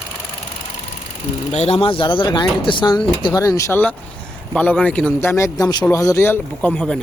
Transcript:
বাইরে আমার যারা যারা গাড়ি নিতে চান নিতে পারেন ইনশাল্লাহ, ভালো গাড়ি কিনুন। দাম একদম 16,000 রিয়াল, কম হবে না।